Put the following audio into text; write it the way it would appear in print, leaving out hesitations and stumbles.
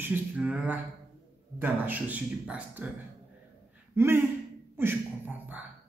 Juste là, dans la chaussure du pasteur. Mais moi, je ne comprends pas.